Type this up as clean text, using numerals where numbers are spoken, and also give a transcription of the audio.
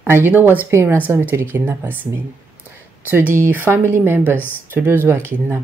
And you know what paying ransom to the kidnappers mean? To the family members, to those who are kidnapped.